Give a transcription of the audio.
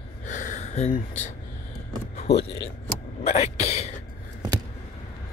And put it back.